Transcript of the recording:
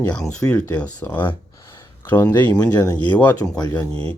양수일 때였어. 그런데 이 문제는 얘와 좀 관련이.